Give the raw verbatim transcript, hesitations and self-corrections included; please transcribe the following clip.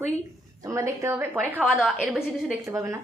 তোমরা দেখতে পাবে। পরে খাওয়া দাওয়া, এর বেশি কিছু দেখতে পাবে না।